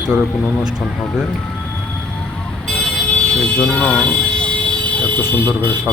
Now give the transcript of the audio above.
ভিতরে কোনো অনুষ্ঠান হবে, সেই জন্য এত সুন্দর করে।